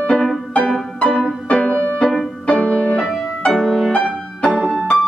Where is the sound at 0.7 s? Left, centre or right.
Centre.